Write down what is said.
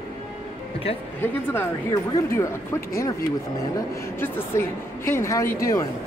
Okay, Higgins and I are here. We're going to do a quick interview with Amanda just to see, hey, and how are you doing?